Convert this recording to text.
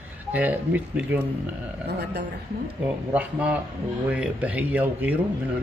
100 مليون مودة ورحمة. ورحمة وبهية وغيره من.